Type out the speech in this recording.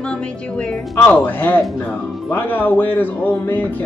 Mom made you wear. Oh, heck no. Why I gotta wear this old man cap?